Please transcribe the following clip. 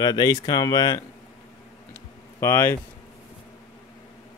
Got Ace Combat 5.